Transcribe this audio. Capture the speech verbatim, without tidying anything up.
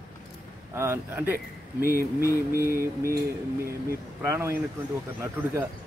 ఆ, అంటే మీ మీ మీ మీ మీ మీ ప్రాణమైనటువంటి ఒక నటుడిగా.